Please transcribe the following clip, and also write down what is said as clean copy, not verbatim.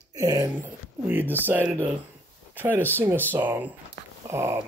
And we decided to try to sing a song.